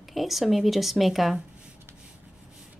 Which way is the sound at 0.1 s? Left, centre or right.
Centre.